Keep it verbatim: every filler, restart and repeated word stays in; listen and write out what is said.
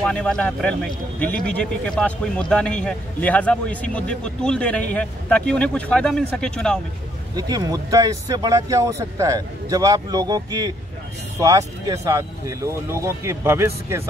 आने वाला है अप्रैल में। दिल्ली बीजेपी के पास कोई मुद्दा नहीं है, लिहाजा वो इसी मुद्दे को तूल दे रही है ताकि उन्हें कुछ फायदा मिल सके चुनाव में। देखिए, मुद्दा इससे बड़ा क्या हो सकता है जब आप लोगों की स्वास्थ्य के साथ खेलो, लोगों के भविष्य के साथ।